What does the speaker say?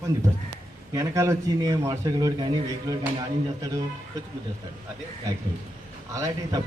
అని తిప్పేస్తాం. వెనకాల వచ్చి మోటార్ సైకిల్ వాడు కానీ వెహికల్ వాడు కానీ ఆడేం చేస్తాడు, వచ్చి గుద్దేస్తాడు. అదే యాక్సిడెంట్. అలాంటివి.